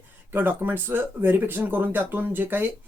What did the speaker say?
किंवा documents verification करून त्यातून जे काही.